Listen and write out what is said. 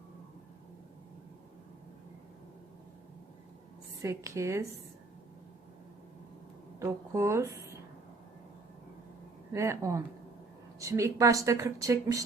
8, 9 ve 10. Şimdi ilk başta 40 çekmiştim.